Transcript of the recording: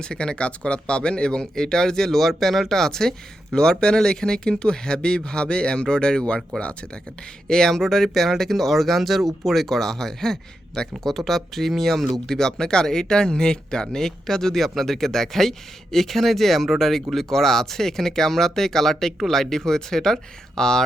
সেখানে কাজ করা পাবেন। এবং এটার যে লোয়ার প্যানেলটা আছে, লোয়ার প্যানেল এখানে কিন্তু হেভিভাবে এমব্রয়ডারি ওয়ার্ক করা আছে। দেখেন এই এমব্রয়ডারি প্যানেলটা কিন্তু অর্গানজার উপরে করা হয়। হ্যাঁ, দেখেন কতটা প্রিমিয়াম লুক দিবে আপনাকে। আর এটার নেকটা যদি আপনাদেরকে দেখাই, এখানে যে এমব্রয়ডারিগুলি করা আছে, এখানে ক্যামেরাতে কালারটা একটু লাইট ডিপ হয়েছে এটার। আর